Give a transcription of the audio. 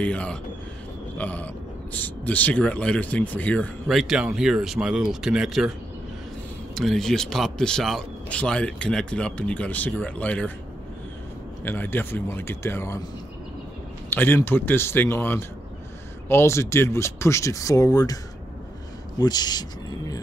The cigarette lighter thing for here. Right down here is my little connector, and you just pop this out, slide it, connect it up, and you got a cigarette lighter. And I definitely want to get that on. I didn't put this thing on. All it did was pushed it forward, which